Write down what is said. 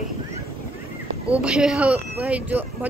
ओ भाई भाई जो।